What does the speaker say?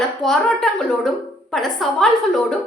போராட்டங்களோடும் பல சவால்களோடும்.